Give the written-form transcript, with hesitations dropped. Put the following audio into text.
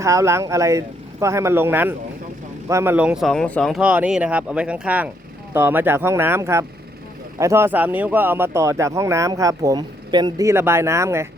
ท้าล้างอะไรก็ให้มันลงนั้น ก็ให้มันลงสองท่อนี้นะครับ เอาไว้ข้างๆ ต่อมาจากห้องน้ำครับ ไอ้ท่อ3 นิ้วก็เอามาต่อจากห้องน้ำครับ ผมเป็นที่ระบายน้ำไง